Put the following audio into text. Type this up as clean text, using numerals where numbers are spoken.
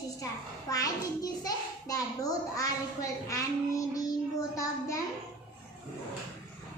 Sister, why did you say that both are equal and needy in both of them?